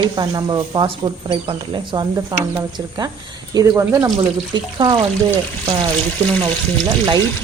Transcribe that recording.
Pan நம்ம fast food fry பண்ணுறோம்ல, so அந்த pan தான் வச்சுருக்கேன். இதுக்கு வந்து நம்மளுக்கு திக்காக வந்து வைக்கணும்னு அவசியம் இல்லை. லைட்.